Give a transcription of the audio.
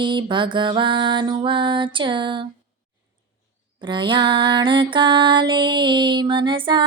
ભગવાનુવાચ. પ્રયાણકાલે મનસા.